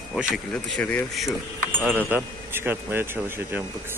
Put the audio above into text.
O şekilde dışarıya şu aradan çıkartmaya çalışacağım bu kısmı.